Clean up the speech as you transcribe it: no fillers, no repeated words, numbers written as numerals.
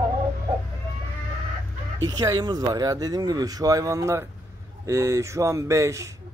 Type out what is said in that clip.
2 ayımız var ya, dediğim gibi şu hayvanlar şu an 5.